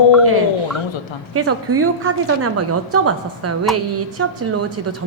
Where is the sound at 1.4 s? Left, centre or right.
Right.